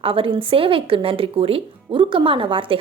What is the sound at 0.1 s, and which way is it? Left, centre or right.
A woman's voice, right.